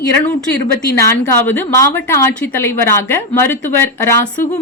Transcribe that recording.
224வது மாவட்ட ஆட்சித்தலைவராக மருத்துவர் ரா.